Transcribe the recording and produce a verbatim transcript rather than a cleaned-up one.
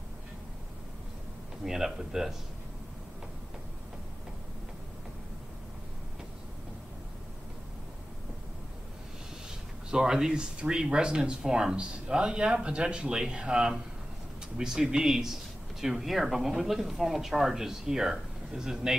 We end up with this. So are these three resonance forms? Well, yeah, potentially. Um, we see these two here, but when we look at the formal charges here, this is negative.